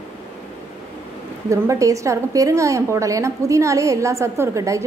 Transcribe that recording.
இது ரொம்ப டேஸ்ட்டாக இருக்கும். பெருங்காயம் போடலை, ஏன்னா புதினாலே எல்லா சத்தும் இருக்குது.